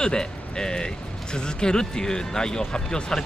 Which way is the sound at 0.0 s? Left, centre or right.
Centre.